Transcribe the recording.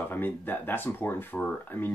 I mean, that's important for, I mean,